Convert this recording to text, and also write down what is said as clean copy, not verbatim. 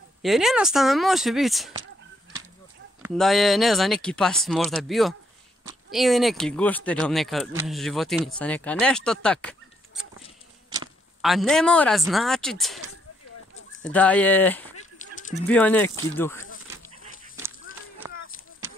Jer jednostavno može biti da je, ne znam, neki pas možda bio, ili neki gušter, ili neka životinjica, neka nešto tak. A ne mora značit da je bio neki duh.